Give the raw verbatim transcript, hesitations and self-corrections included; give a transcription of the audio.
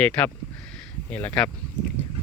ครับ นี่แหละครับ